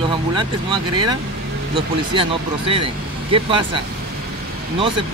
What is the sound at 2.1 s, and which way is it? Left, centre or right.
Speech, centre.